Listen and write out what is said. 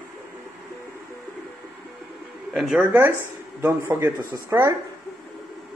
Enjoy, guys, don't forget to subscribe.